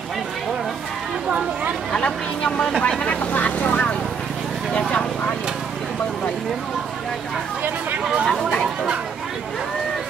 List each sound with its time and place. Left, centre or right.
2.0 s speech: centre
3.0 s vehicle: left
8.0 s speech: centre